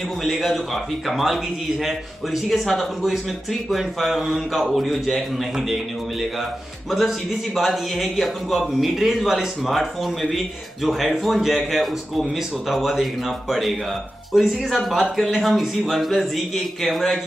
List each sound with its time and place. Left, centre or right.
0.2 s a man's voice: centre
6.9 s a man's voice: centre